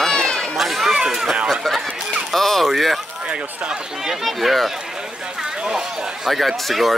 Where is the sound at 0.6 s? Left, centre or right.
Centre.